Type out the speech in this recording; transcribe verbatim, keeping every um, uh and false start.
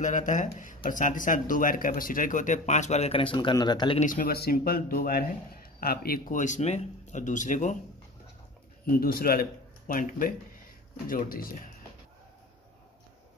रहता है और साथ ही साथ दो वायर कैपेसिटर के होते हैं, पांच वायर का कनेक्शन करना रहता है। लेकिन इसमें बस सिंपल दो वायर है, आप एक को इसमें और दूसरे को दूसरे वाले पॉइंट पे जोड़ दीजिए।